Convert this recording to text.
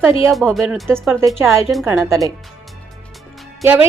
स्तरीय भव्य नृत्य स्पर्धेचे आयोजन करण्यात आले. यावेळी.